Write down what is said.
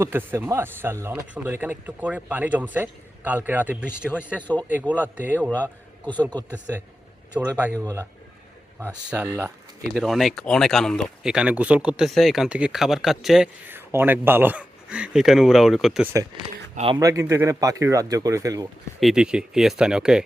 করতেছে, মাশাআল্লাহ অনেক সুন্দর। এখানে একটু করে পানি জমছে, কালকে রাতে বৃষ্টি হয়েছে, সো এগুলাতে ওরা গোসল করতেছে চড়ুই পাখিগুলা। মাশাআল্লাহ এদের অনেক অনেক আনন্দ। এখানে গোসল করতেছে, এখান থেকে খাবার খাচ্ছে, অনেক ভালো। এখানে উড়াউড়ি করতেছে। আমরা কিন্তু এখানে পাখির রাজ্য করে ফেলবো এইদিকে, এই স্থানে। ওকে।